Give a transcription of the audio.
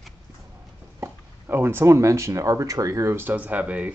Oh, and someone mentioned that Arbitrary Heroes does have a